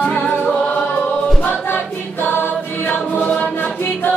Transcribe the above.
Whiua o mata ki ka whia moana ki ka.